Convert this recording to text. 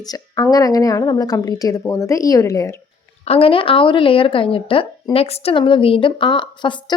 അങ്ങനെയാണ് നമ്മൾ കംപ്ലീറ്റ് ചെയ്ത് പോകുന്നത് ഈ ഒരു ലെയർ. അങ്ങനെ ആ ഒരു ലെയർ കഴിഞ്ഞിട്ട് നെക്സ്റ്റ് നമ്മൾ വീണ്ടും ആ ഫസ്റ്റ്